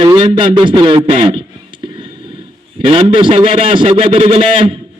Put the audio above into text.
உயர்ந்த அந்தஸ்தில் வைப்பார். என் அன்பு சகோதர சகோதரிகளே,